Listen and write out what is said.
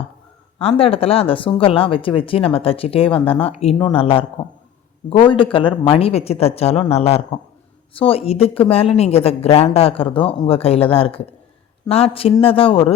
அந்த இடத்துல அந்த சுங்கெல்லாம் வச்சு வச்சு நம்ம தைச்சிட்டே வந்தோன்னா இன்னும் நல்லாயிருக்கும். கோல்டு கலர் மணி வச்சு தைச்சாலும் நல்லாயிருக்கும். ஸோ இதுக்கு மேலே நீங்கள் இதை கிராண்டாக்கிறதும் உங்கள் கையில் தான் இருக்குது. நான் சின்னதாக ஒரு